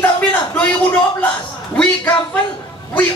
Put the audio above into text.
Bila? 2012. We govern, we.